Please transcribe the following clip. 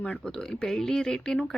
ಮಾಡ್ಬೋದು. ಈ ಬೆಳ್ಳಿ ರೇಟೇನು.